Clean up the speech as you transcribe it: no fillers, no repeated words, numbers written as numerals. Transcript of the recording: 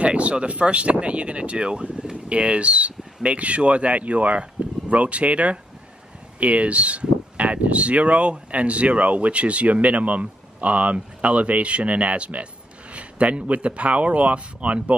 Okay, so the first thing that you're going to do is make sure that your rotator is at 0 and 0, which is your minimum elevation and azimuth. Then with the power off on both.